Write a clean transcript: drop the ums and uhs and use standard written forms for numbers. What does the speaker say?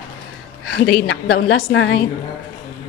They knocked down last night.